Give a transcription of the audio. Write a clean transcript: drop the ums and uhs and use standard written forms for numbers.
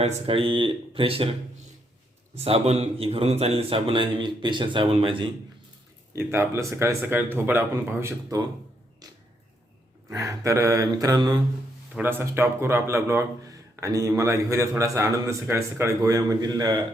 सकाळी फ्रेशर साबण, ही घरूनच आणलेली साबण आहे मी, स्पेशल साबण माझी. इथं आपलं सकाळी सकाळी थोबड आपण पाहू शकतो. तर मित्रांनो, थोडासा स्टॉप करू आपला ब्लॉग आणि मला घेऊ द्या थोडासा आनंद सकाळी सकाळी गोव्यामधील.